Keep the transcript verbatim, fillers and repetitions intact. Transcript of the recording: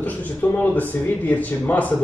Zato što će to malo da se vidi jer će masa da